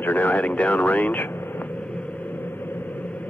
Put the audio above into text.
Are now heading downrange.